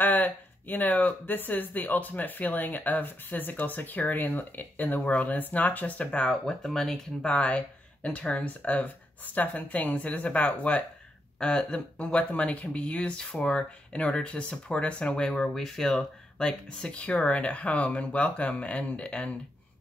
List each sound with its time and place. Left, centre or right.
0.0 s speech: left
11.3 s speech: centre
16.9 s speech: left